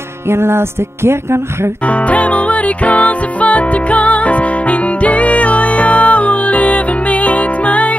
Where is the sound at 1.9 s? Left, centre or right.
Left.